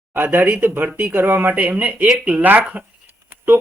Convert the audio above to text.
આધારિત ભરતી કરવા માટે એમને 1 લાખ.